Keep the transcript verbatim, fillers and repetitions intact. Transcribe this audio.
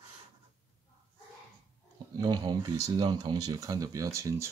用红笔是让同学看得比较清楚。